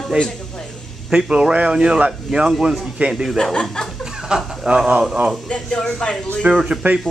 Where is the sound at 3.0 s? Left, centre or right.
Right.